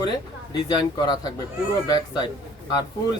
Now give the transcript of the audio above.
করে ডিজাইন করা থাকবে পুরো ব্যাক সাইড আর ফুল।